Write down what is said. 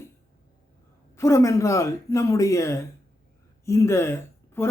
புறம் என்றால் நம்முடைய இந்த புற.